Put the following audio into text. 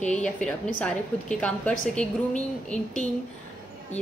या फिर अपने सारे खुद के काम कर सके, ग्रूमिंग, ईटिंग।